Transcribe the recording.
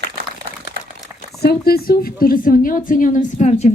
Sołtysów, którzy są nieocenionym wsparciem.